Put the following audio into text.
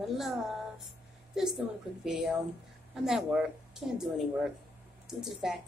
Love. Just doing a quick video. I'm at work, can't do any work due to the fact